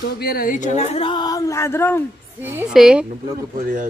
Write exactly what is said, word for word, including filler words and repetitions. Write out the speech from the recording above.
Tú hubieras dicho, ladrón, ladrón. Sí. Sí. No creo que podría.